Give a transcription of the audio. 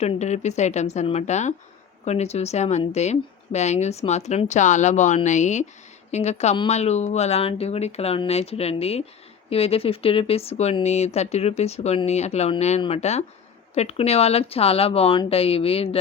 20 rupees items అనమాట. కొన్ని చూసామంతే. Bangles మాత్రం చాలా బాగున్నాయి. ఇంకా కమ్మలు అలాంటివి కూడా ఇక్కడ ఉన్నాయి చూడండి. ఇవైతే 50 రూపీస్ కొన్ని, 30 రూపీస్ కొన్ని అట్లా ఉన్నాయన్నమాట. పెట్టుకునే వాళ్ళకి చాలా బాగుంటాయి ఇవి.